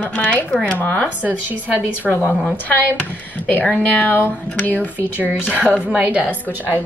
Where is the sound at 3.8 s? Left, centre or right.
Left.